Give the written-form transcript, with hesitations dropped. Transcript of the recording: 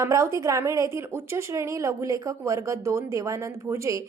अमरावती ग्रामीण येथील उच्च श्रेणी लघुलेखक वर्ग 2 देवानंद भोजे.